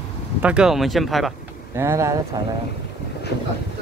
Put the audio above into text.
大哥，我们先拍吧，等下大家再传来。